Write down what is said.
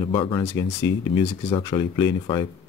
The background, as you can see, the music is actually playing. If I